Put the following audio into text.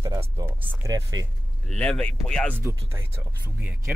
Teraz do strefy lewej pojazdu, tutaj co obsługuje.